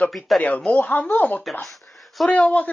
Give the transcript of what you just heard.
とぴったり合うもう半分を持ってます。それを合わせ